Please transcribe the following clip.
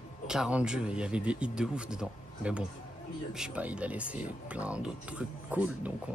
40 jeux, et il y avait des hits de ouf dedans. Mais bon, je sais pas, il a laissé plein d'autres trucs cool, donc.